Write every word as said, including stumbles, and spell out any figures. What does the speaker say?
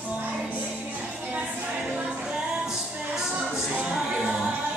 That space.